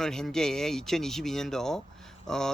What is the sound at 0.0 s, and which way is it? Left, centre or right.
A man's voice, centre.